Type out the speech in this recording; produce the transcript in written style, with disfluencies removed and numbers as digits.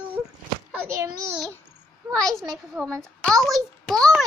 How dare me? Why is my performance always boring?